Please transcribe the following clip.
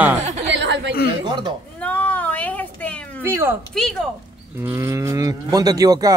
De los albañiles. ¿El gordo? No, es este... Figo. Figo. Punto equivocado.